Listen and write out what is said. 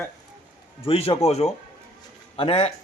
જોઈ શકો છો અને.